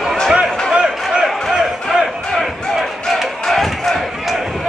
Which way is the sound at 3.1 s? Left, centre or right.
Centre.